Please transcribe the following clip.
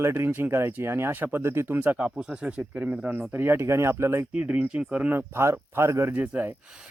Drenching करायची आणि अशा पद्धतीत तुमचा कापूस असेल शेतकरी मित्रांनो, तर या ठिकाणी आपल्याला एक ती ड्रिंचिंग करणं फार फार गरजेचं आहे.